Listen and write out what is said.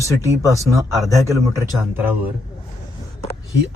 सिटीपासनं अर्ध्या किलोमीटरच्या अंतरावर ही.